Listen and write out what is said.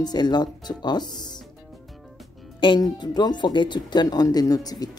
A lot to us. And don't forget to turn on the notification.